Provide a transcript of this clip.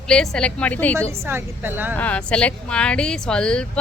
Place select ಮಾಡಿದ್ದೆ ಇದು. ದಿವಸ ಆಗಿತ್ತಲ್ಲ. ಸೆಲೆಕ್ಟ್ ಮಾಡಿ ಸ್ವಲ್ಪ.